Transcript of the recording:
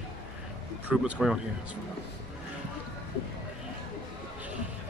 Improvements going on here as well.